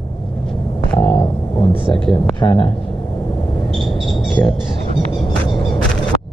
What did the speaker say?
One second, I'm trying to get.